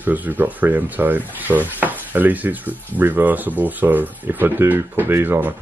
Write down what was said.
Because we've got 3M tape, so at least it's reversible. So if I do put these on, I